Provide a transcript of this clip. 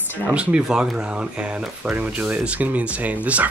I'm just gonna be vlogging around and flirting with Julia. It's gonna be insane. This is our